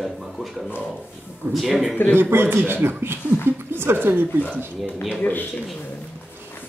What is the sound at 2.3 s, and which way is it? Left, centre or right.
A woman's voice, right.